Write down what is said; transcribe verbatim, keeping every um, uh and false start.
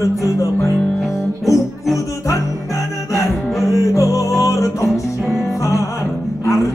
Үгүд тандан.